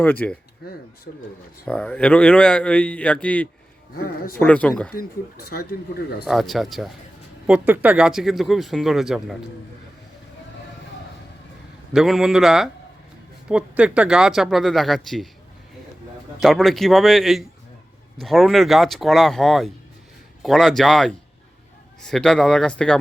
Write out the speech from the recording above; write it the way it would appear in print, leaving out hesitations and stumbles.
হয়েছে। হ্যাঁ, বিশাল বড় গাছ। হ্যাঁ, এরও এই একই হ্যাঁ, ফুলের সংখ্যা। 3 ফুট, 3.5 ফুটের গাছ। আচ্ছা আচ্ছা, প্রত্যেকটা গাছই কিন্তু খুব সুন্দর হয়েছে আপনার। দেখুন বন্ধুরা, প্রত্যেকটা গাছ আপনাদের দেখাচ্ছি, তারপরে কিভাবে এই ধরনের গাছ করা হয়, করা যায়, সেটা দাদার কাছ থেকে।